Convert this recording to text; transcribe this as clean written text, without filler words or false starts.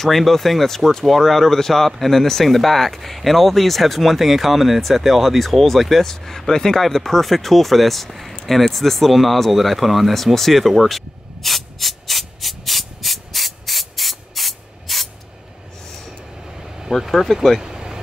Rainbow thing that squirts water out over the top, and then this thing in the back. And all of these have one thing in common, and it's that they all have these holes like this. But I think I have the perfect tool for this, and it's this little nozzle that I put on this, and we'll see if it works. Worked perfectly.